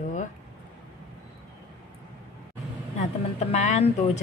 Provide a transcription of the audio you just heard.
Nah teman-teman, tuh.